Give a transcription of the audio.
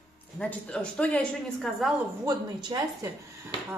Значит, что я еще не сказала в вводной части.